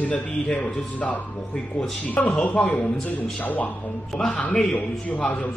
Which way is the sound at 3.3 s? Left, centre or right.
Left.